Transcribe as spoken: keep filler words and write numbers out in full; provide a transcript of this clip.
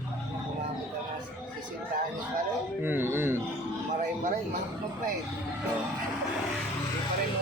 Kumamit na sixty anyos pa rin. Mm, mm. Maray-maray, mahapot na eh. Oh. Di pa rin.